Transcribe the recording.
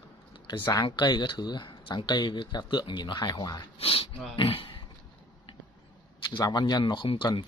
Cái dáng cây các thứ, dáng cây với cả tượng nhìn nó hài hòa. Dáng văn nhân nó không cần.